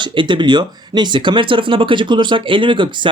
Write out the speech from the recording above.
Edebiliyor. Neyse, kamera tarafına bakacak olursak 50 megapiksel.